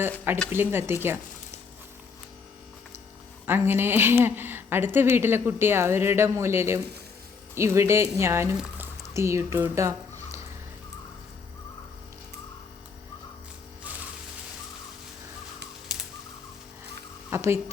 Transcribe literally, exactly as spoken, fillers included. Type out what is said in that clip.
അടുപ്പിലും കത്തിക്കാം. അങ്ങനെ അടുത്ത വീട്ടിലെ കുട്ടി അവരുടെ മൂലയിലും ഇവിടെ ഞാനും തീയിട്ടു കേട്ടോ. അപ്പോൾ.